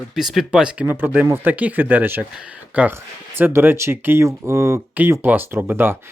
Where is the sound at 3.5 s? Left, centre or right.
Right.